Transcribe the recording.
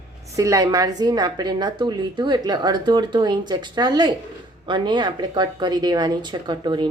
સિલાઈ માર્જિન આપણે નહોતું લીધું, એટલે અડધો અડધો ઇંચ એક્સ્ટ્રા લઈ અને આપણે કટ કરી દેવાની છે કટોરી.